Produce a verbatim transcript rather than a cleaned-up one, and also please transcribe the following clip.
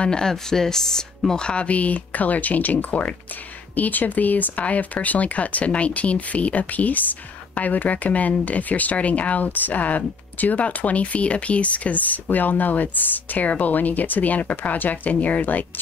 Of this Mojave color changing cord. Each of these I have personally cut to nineteen feet a piece. I would recommend if you're starting out, um, do about twenty feet a piece, because we all know it's terrible when you get to the end of a project and you're like